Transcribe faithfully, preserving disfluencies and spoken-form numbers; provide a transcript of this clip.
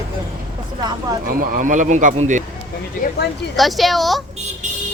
आम- आम्हाला पण कापून दे. कसे हो?